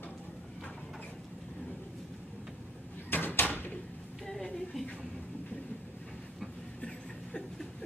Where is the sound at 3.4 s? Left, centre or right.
Left.